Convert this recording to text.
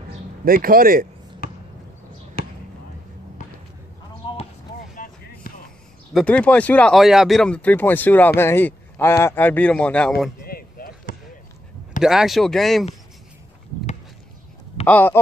They cut it. I don't want the score of last game, though. The 3-point shootout. Oh yeah, I beat him the 3-point shootout, man. I beat him on that one. The actual game.